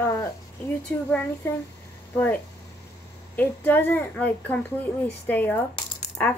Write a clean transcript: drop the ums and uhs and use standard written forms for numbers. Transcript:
YouTube or anything, but it doesn't like completely stay up.